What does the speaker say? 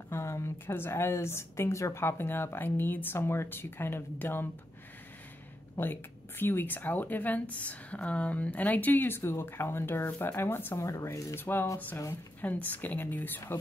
Because as things are popping up, I need somewhere to kind of dump like few weeks out events. And I do use Google Calendar, but I want somewhere to write it as well. So hence getting a new